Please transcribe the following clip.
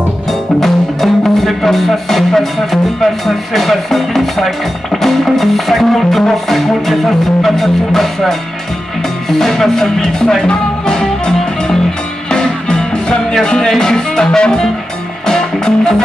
C'est pas ça, c'est pas ça, c'est pas ça, c'est pas ça, 5. 5 devant 5, ça, c'est pas ça, c'est pas ça. C'est pas ça, 5. Zaměřněj z tebe.